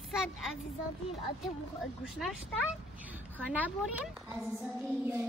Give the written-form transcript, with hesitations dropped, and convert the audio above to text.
صد عزیزا دل آتم گشنه شدن، خانه بریم. عزیزا دل.